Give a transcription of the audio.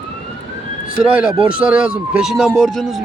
Sırayla borçları yazın. Peşinden borcunuz.